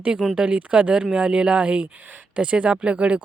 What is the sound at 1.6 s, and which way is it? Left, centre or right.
Speech, right.